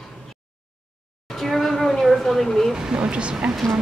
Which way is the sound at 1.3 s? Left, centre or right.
Centre.